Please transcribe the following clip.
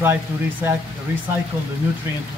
Try to recycle the nutrient.